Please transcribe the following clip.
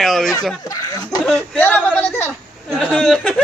Tiwara pala, tiwara.